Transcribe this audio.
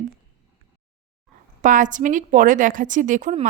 5 minute পরে দেখাচ্ছি, দেখুন।